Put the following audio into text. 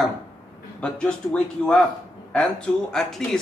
But just to wake you up and to at least.